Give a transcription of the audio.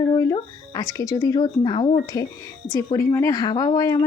রইল। আজকে যদি রোদ নাও ওঠে, যে পরিমাণে হাওয়া হয় আমার।